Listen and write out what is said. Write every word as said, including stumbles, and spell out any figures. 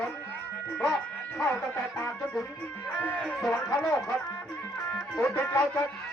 เพราะเข้าตั้งแต่ตากจนถึง สวรรคโลกครับ อุติเราจะ